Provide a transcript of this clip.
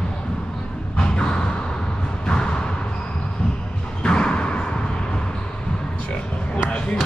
Sure.